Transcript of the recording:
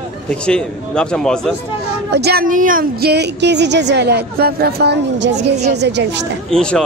Peki ne yapacağım Boğaz'da? Hocam bilmiyorum, gezeceğiz öyle. Vapura falan bineceğiz, gezeceğiz hocam işte. İnşallah.